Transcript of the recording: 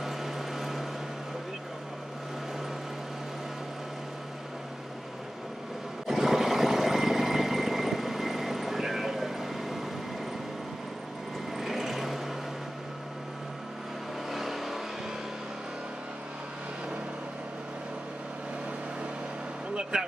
We'll let that